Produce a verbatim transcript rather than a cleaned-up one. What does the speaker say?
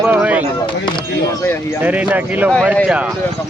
ભાવ હે? તરીના કિલો મરચા.